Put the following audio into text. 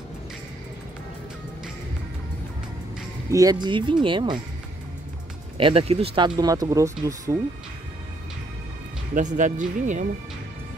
E é de Ivinhema. É daqui do estado do Mato Grosso do Sul, da cidade de Ivinhema.